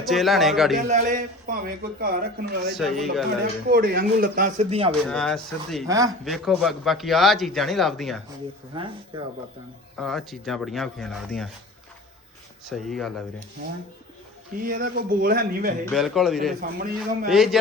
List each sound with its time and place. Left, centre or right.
0.0 s speech: centre
0.9 s speech: right
2.7 s speech: centre
3.4 s speech: right
5.0 s speech: centre
5.9 s speech: centre
8.7 s speech: centre
10.0 s speech: centre
12.6 s speech: centre
14.6 s speech: right
15.9 s speech: centre
16.6 s speech: right
17.0 s speech: centre